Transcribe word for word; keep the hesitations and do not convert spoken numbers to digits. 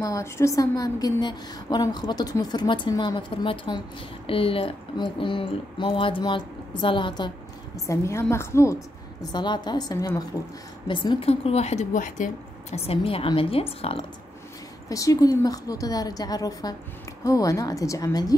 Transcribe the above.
المواد شو تسمى؟ قلنا ورا ما خبطتهم وثرمتهم ماما ثرمتهم المواد مال زلاطة أسميها مخلوط. الزلاطة أسميها مخلوط، بس من كان كل واحد بوحده أسميها عملية خلط. فشي يقول المخلوط إذا رجع أعرفه؟ هو ناتج عملية.